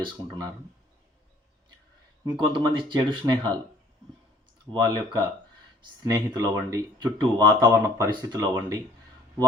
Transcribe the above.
చేసుకుంటున్నారు. ఇంకొంతమంది చెడు స్నేహాలు, వాళ్ళ యొక్క స్నేహితులు అవ్వండి, చుట్టూ వాతావరణ పరిస్థితులు అవ్వండి.